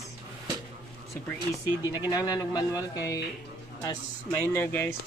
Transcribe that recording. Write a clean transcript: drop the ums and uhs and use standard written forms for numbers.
Super easy, di na kinahanglan og manual kay as miner guys.